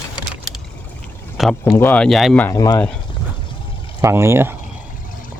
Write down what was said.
ครับผมก็ย้ายหมายมา ฝั่งนี้นะ